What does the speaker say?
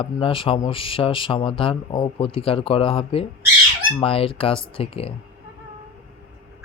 আপনার সমস্যার সমাধান ও প্রতিকার করা হবে মায়ের কাছ থেকে।